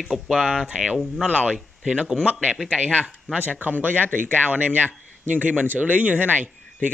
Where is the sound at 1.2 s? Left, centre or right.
Right.